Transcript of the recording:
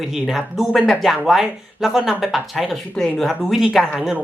ทีนะครับ ดูเป็นแบบอย่างไว้ แล้วก็นำไปปรับใช้กับชีวิตตัวเองดูครับ ดูวิธีการหาเงินของ